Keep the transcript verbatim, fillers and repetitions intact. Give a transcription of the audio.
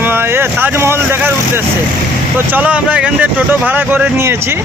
এ তাজমহল দেখার উদ্দেশ্যে। তো চলো, আমরা এখান থেকে টোটো ভাড়া করে নিয়েছি।